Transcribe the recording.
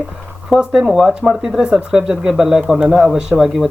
First time watch ಮಾಡ್ತಿದ್ರೆ subscribe ಜೊತೆಗೆ bell ಐಕಾನನ್ನು ಅವಶ್ಯವಾಗಿ.